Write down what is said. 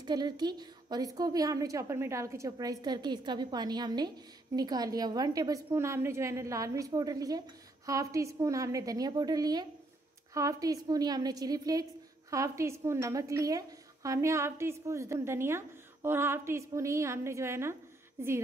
Colour की, और इसको भी हमने चॉपर में डाल के चॉपराइज करके इसका भी पानी हमने निकाल लिया। 1 टेबलस्पून हमने जो है ना लाल मिर्च पाउडर लिया, हाफ टी स्पून हमने धनिया पाउडर लिए, हाफ टी स्पून ही हमने chilli flakes, half tea spoon नमक लिया, हमने हाफ टी स्पून धनिया और हाफ टी स्पून ही हमने जो है ना ज़ीरा।